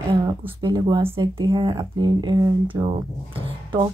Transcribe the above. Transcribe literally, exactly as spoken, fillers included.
उस पर लगवा सकते हैं, अपने जो टॉप।